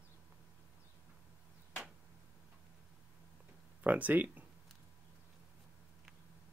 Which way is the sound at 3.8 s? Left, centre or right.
Right.